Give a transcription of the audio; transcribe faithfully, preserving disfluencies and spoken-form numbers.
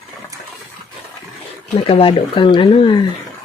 Nakabado kang ano ah.